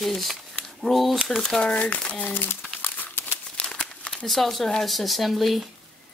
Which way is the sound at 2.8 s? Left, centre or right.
Left.